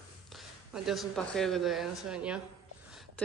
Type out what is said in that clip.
Mateo es un pajero que todavía no se bañó.